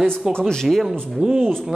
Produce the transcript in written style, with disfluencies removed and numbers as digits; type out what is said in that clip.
Vezes colocando gelo nos músculos.